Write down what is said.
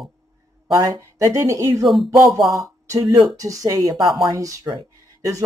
Right? They didn't even bother to look to see about my history. There's